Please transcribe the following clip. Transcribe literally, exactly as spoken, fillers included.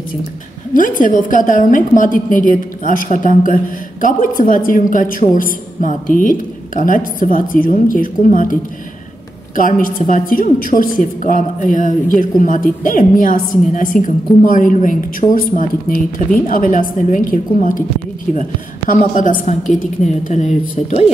Նույն ձևով կատարում ենք մատիտների հետ աշխատանքը։ Կապույտ ձվածիրում կա չորս մատիտ, կանաչ ձվածիրում երկու մատիտ։ Կարմիր ձվածիրում չորս և երկու մատիտները միասին են, այսինքն գումարելու ենք չորս մատիտների թվին, ավելացնելու ենք երկու մատիտների թիվը։ Համապատասխան կետիկները դնելուց հետո։